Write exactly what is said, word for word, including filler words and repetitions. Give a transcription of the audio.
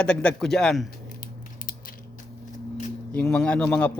Dagdag ko diyan. Yung mga ano, mga.